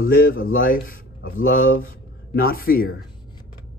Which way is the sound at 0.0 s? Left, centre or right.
Left.